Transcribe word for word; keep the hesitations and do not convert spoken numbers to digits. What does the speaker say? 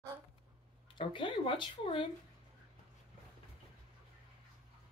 Okay, watch for him.